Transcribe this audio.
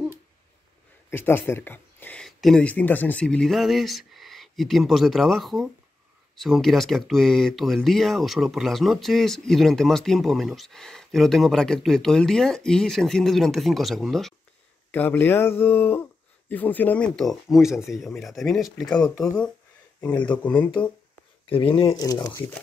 Estás cerca. Tiene distintas sensibilidades y tiempos de trabajo, según quieras que actúe todo el día o solo por las noches y durante más tiempo o menos. Yo lo tengo para que actúe todo el día y se enciende durante 5 segundos. Cableado y funcionamiento, muy sencillo. Mira, te viene explicado todo en el documento que viene en la hojita.